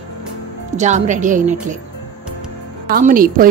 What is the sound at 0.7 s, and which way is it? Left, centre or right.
A woman's voice, centre.